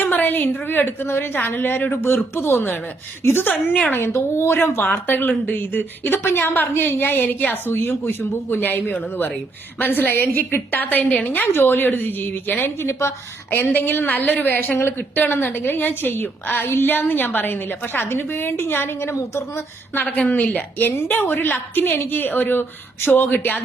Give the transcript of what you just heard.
പറയാൻ ഇന്റർവ്യൂ എടുക്കുന്നവരും ചാനലുകാരോട് വെറുപ്പ് തോന്നുകയാണ്. ഇത് തന്നെയാണ്, എന്തോരം വാർത്തകളുണ്ട്. ഇതിപ്പോ ഞാൻ പറഞ്ഞു കഴിഞ്ഞാൽ എനിക്ക് അസൂയയും കുശുമ്പും കുഞ്ഞായ്മയാണെന്ന് പറയും. മനസ്സിലായി? എനിക്ക് കിട്ടാത്തതിന്റെയാണ്. ഞാൻ ജോലി എടുത്ത് ജീവിക്കുകയാണ്. എനിക്കിനിപ്പോ എന്തെങ്കിലും നല്ലൊരു വേഷങ്ങൾ കിട്ടുകയാണെന്നുണ്ടെങ്കിൽ ഞാൻ ചെയ്യും, ഇല്ലാന്ന് ഞാൻ പറയുന്നില്ല. പക്ഷെ അതിനു വേണ്ടി ഞാനിങ്ങനെ മുതിർന്ന് നടക്കുന്നില്ല. എന്റെ ഒരു ലക്കിന് എനിക്ക് ഒരു ഷോ കിട്ടി.